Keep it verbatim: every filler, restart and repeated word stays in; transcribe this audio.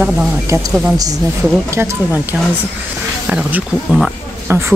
Jardin à quatre-vingt-dix-neuf euros quatre-vingt-quinze. Alors du coup, on a un faux.